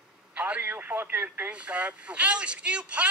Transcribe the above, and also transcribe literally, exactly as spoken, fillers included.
How do you fucking think that's Alex, do you